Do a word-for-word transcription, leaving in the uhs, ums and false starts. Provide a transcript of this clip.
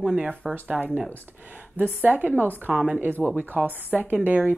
When they are first diagnosed. The second most common is what we call secondary.